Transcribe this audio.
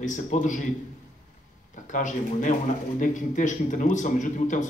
Da ih se podrži, da kažemo, ne u nekim teškim trenucima, međutim u tom